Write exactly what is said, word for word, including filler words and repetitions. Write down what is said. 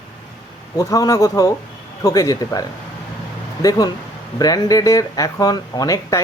কোথাও না কোথাও ঠকে যেতে পারেন। দেখুন, ব্র্যান্ডেডের এখন অনেক।